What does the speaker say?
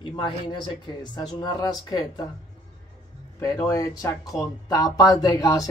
Imagínense que esta es una rasqueta, pero hecha con tapas de gas.